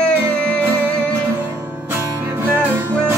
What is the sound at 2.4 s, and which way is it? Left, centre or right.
Music, right.